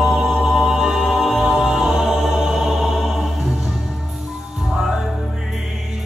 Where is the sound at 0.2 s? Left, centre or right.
Centre.